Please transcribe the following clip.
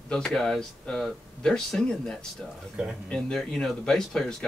Those guys, they're singing that stuff. Okay. And they're, you know, the bass player's got.